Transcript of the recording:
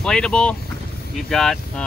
Inflatable. We've got